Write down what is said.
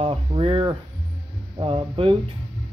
Rear boot.